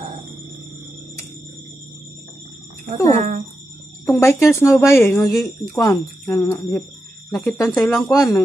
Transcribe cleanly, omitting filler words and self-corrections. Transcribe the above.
Ito. Itong bikers nga babae, nga kuan, nakitan sa ilang kuan.